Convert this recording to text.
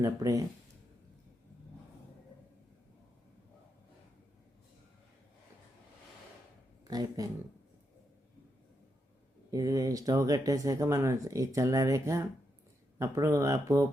అప్పుడే అయిపోయింది. ఇది స్టవ్ కట్టేసాక మనం ఇది చల్లారాక అప్పుడు ఆ పోపు.